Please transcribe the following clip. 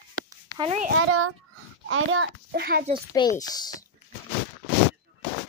Henrietta has a space.